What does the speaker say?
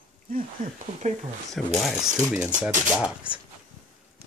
Yeah, here, pull the paper off. So why? It'd still be inside the box.